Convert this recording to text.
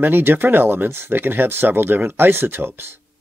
Many different elements that can have several different isotopes.